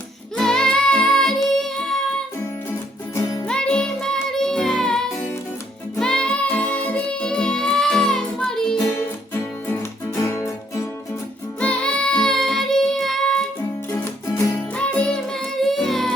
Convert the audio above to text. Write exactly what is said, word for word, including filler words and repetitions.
Mary Ann, Mary, Mary Ann, Mary Ann, Mary. Mary Ann, Mary, Mary.